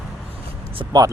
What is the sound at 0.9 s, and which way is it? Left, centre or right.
Speech, right.